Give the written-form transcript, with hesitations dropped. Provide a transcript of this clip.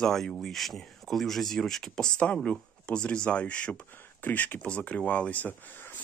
Лишні. Коли вже зірочки поставлю, позрізаю, щоб кришки позакривалися.